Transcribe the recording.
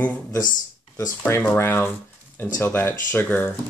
Move this frame around until that sugar